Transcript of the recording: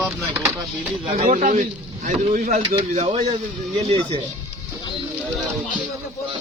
গোটা বিল। রুই মাছ ধরবি না, ওই যে ইয়ে লিয়েছে।